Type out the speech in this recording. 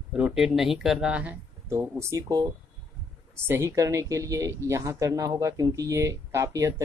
Rotate नहीं कर रहा है, तो उसी को सही करने के लिए यहाँ करना होगा, क्योंकि ये काफ़ी हद तक।